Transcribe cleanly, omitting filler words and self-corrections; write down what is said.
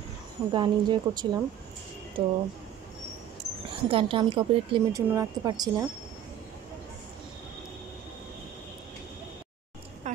গান এনজয় করছিলাম। তো গানটা আমি কপিরাইট ক্লেমের জন্য রাখতে পারছি না।